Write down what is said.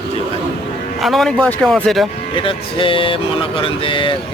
জি ভাই। আনুমানিক বয়স কেমন আছে এটা? এটা হচ্ছে মনে করেন যে